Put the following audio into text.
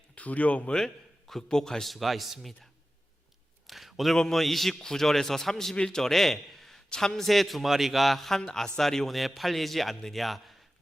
두려움을 극복할 수가 있습니다. 오늘 본문 29절에서 31절에 참새 두 마리가 한 앗사리온에 팔리지 않느냐?